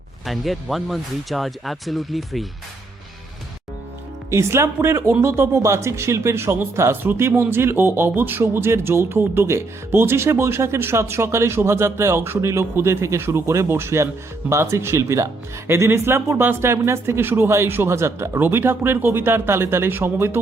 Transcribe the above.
And get 1 month recharge absolutely free. ইসলামপুরের অন্যতম বাচিক শিল্পের সংস্থা শ্রুতি মঞ্জিল ও অবুজ সবুজের যৌথ উদ্যোগে 25শে বৈশাখের সাত সকালে শোভাযাত্রায় অংশ নিল খুদে থেকে শুরু করে বর্ষিয়ান বাচিক শিল্পীরা। এদিন ইসলামপুর বাস টার্মিনাস থেকে শুরু হয় এই শোভাযাত্রা। রবি ঠাকুরের কবিতার তালে তালে সমবেত।